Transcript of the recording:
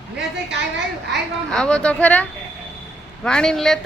આવો તો ખરા, વાણીને લેતા.